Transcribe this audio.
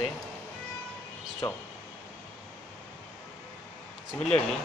Say stop. Similarly,